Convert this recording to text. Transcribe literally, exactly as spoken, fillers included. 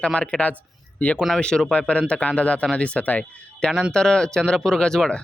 Market आज एकोणावीसशे रुपयापर्यंत कांदा जाताना दिसत आहे. त्यानंतर चंद्रपूर गजवड.